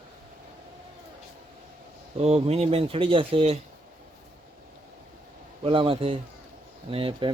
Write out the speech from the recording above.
તો મિની બેન ચડી જશે ઓલામાંથી અને.